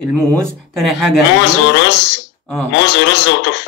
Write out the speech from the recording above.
الموز. تاني حاجة موز ورز. موز ورز وتفاح.